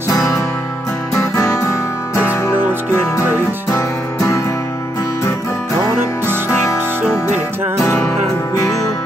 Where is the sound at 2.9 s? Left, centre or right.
Left.